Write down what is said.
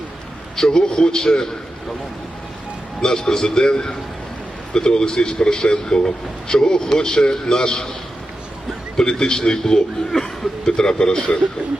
Чого хоче наш президент Петро Олексійович Порошенко, чого хоче наш політичний блок Петра Порошенка?